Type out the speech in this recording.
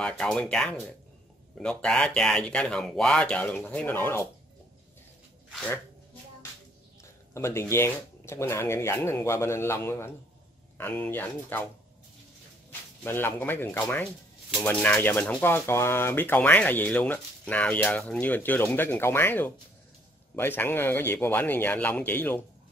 Câu mấy con cá này. Mình đốt cá cha với cá này hồng quá trời luôn, thấy nó nổi nó ụt. Hả? Ở bên Tiền Giang á, chắc bữa nào anh rảnh rảnh anh qua bên anh Long á, anh với ảnh câu. Bên Long có mấy cần câu máy mà mình nào giờ mình không có biết câu máy là gì luôn đó, nào giờ hình như mình chưa đụng tới cần câu máy luôn. Bởi sẵn có dịp qua bển thì nhà anh Long chỉ luôn.